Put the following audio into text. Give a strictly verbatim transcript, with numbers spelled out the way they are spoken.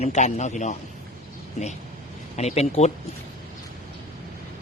นำกันเนาะพี่น้อง นี่ อันนี้เป็นกุด